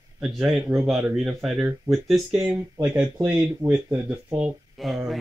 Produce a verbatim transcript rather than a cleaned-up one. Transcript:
A giant robot arena fighter. With this game, like I played with the default um,